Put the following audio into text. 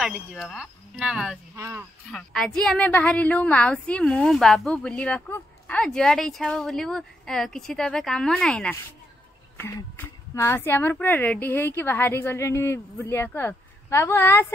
କୁଆଡ଼େ ଯିବା ମ ନା ମାଉସୀ? ଆଜି ଆମେ ବାହାରିଲୁ ମାଉସୀ, ମୁଁ, ବାବୁ ବୁଲିବାକୁ। ଆଉ ଯୁଆଡ଼େ ଇଚ୍ଛା ହବ ବୁଲିବୁ, କିଛି ତ ଏବେ କାମ ନାହିଁ ନା। ମାଉସୀ ଆମର ପୁରା ରେଡି ହେଇକି ବାହାରି ଗଲେଣି ବୁଲିବାକୁ। ଆଉ ବାବୁ ଆସେ।